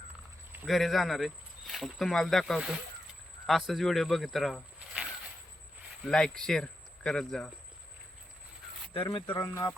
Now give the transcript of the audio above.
घरी जाणार आहे, मग तुम्हाला दाखवतो. असंच व्हिडिओ बघत राहा, लाईक शेअर करत जा. तर मित्रांनो.